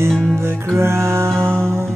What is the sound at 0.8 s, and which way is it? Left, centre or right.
Music, right.